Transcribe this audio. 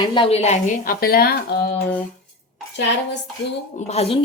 लावलेला आहे. आपल्याला चार वस्तू भाजून.